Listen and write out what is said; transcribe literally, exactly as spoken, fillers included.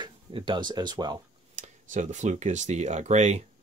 It does as well. So the Fluke is the uh, gray.